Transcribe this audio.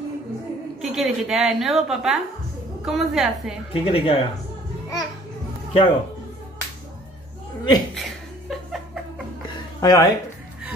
¿Qué quieres que te haga de nuevo, papá? ¿Cómo se hace? ¿Qué quieres que haga? ¿Qué hago? Ahí va, ¿eh?